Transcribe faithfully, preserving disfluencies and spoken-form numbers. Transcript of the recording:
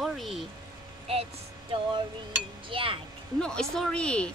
Story. It's Story Jack. No, story.